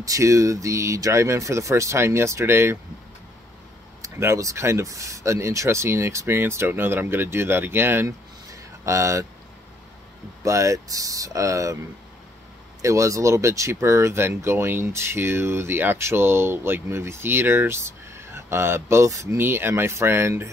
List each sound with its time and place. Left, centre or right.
0.0 s speech: right
4.2 s speech: right
8.5 s a sound: right
10.4 s speech: right
12.8 s speech: right
19.3 s speech: right